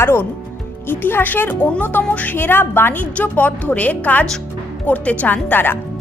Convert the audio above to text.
কারণ ইতিহাসের অন্যতম সেরা বাণিজ্য পথ ধরে কাজ করতে চান তারা।